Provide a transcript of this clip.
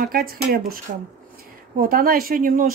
Макать хлебушком. Вот, она еще немножко.